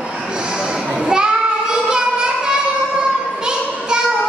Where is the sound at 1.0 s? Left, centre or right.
Right.